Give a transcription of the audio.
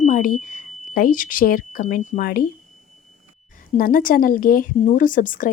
ಮಾಡಿ, like, share, comment ಮಾಡಿ. ನನ್ನ ಚಾನಲ್ಗೆ 100 ಸಬ್ಸ್ಕ್ರೈಬ್.